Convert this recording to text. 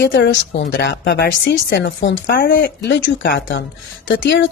Tjetër është kundra, pavarësisht se në fund fare lë gjykatën. Të tjerët.